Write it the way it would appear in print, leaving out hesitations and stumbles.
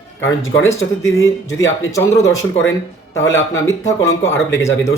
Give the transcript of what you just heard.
কারণ গণেশ চতুর্থী দিন যদি আপনি চন্দ্র দর্শন করেন তাহলে আপনার মিথ্যা কলঙ্ক আরোপ লেগে যাবে। দোষ।